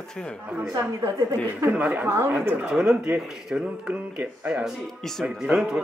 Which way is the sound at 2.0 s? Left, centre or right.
Right.